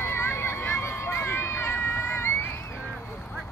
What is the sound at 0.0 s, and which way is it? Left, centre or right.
Run, left.